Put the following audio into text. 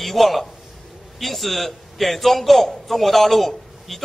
遗忘了，因此给中共中国大陆一。